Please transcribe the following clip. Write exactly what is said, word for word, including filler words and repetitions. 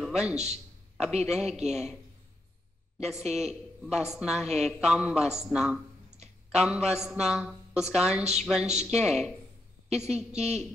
वंश अभी रह गया है। जैसे वासना है, काम वासना, काम वासना उसका अंश वंश क्या है? किसी की।